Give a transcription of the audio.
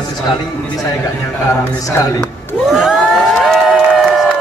Sekali ini saya nggak nyangka ramai sekali.